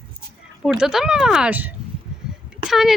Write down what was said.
Burada da mı var? Bir tane.